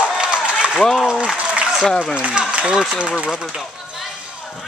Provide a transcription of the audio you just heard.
12-7, Force over Rubber Duck.